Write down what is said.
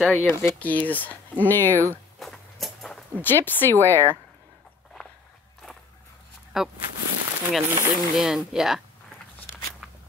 Show you Vicki's new gypsy wear. Oh, I think I zoomed in. Yeah.